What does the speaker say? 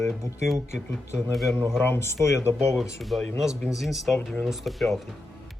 Бутилки тут, мабуть, грам 100 я додав сюди, і в нас бензин став 95-й.